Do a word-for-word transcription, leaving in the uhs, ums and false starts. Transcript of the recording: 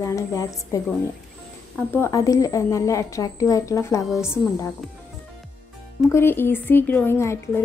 Wax begonia. അപ്പോൾ അതിൽ നല്ല അട്രാക്റ്റീവ് ആയിട്ടുള്ള ഫ്ലവേഴ്സും ഉണ്ടാകും. നമുക്കൊരു ഈസി ഗ്രോയിങ് ആയിട്ടുള്ളൊരു.